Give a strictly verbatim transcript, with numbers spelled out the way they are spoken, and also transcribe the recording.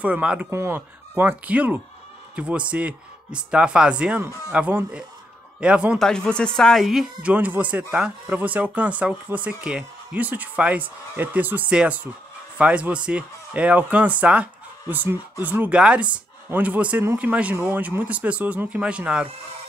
Conformado com, com aquilo que você está fazendo, a von-, é a vontade de você sair de onde você tá pra você alcançar o que você quer. Isso te faz é, ter sucesso, faz você é, alcançar os, os lugares onde você nunca imaginou, onde muitas pessoas nunca imaginaram.